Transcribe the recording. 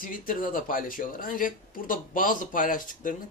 Twitter'da da paylaşıyorlar. Ancak burada bazı paylaştıklarını